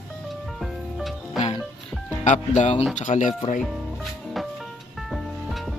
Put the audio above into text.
Yan. Up, down, tsaka left, right.